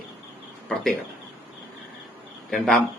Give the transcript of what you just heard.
പ്രത്യേകത. രണ്ടാം